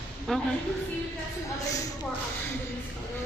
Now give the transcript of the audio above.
Okay. As you can see, we've got some other decor options in this photo.